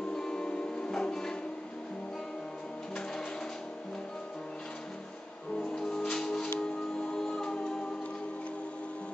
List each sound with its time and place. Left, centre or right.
0.1 s music: centre
5.6 s music: centre